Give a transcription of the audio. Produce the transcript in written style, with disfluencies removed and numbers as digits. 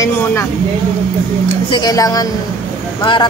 Muna. Kasi kailangan makarating.